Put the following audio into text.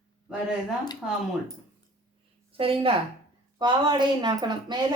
வர்றது தான் ஹாமோல். சரிங்களா? பாவாடையின் அகலம் மேலே.